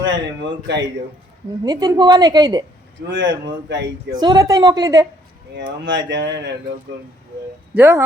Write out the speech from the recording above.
મોકાઈ દઉં. નીતિન ફુવાને કહી દે. સુરત મોકાઈ દઉં. સુરત મોકલી દે. અમારા જણાના લોકો. જો.